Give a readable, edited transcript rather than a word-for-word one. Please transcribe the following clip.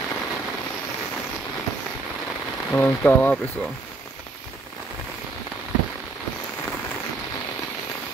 Tá lá, pessoal.